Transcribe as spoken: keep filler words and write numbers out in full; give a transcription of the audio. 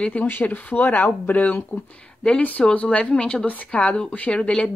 Ele tem um cheiro floral branco, delicioso, levemente adocicado. O cheiro dele é